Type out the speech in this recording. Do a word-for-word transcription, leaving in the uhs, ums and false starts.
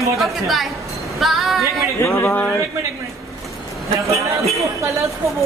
Okay, bye bye. एक minute एक minute एक मिनट एक मिनट। कलर्स को।